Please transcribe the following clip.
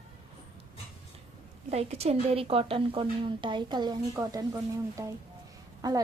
Like Chanderi cotton కొన్ని ఉంటాయి, Kalyani cotton కొన్ని ఉంటాయి. అలా.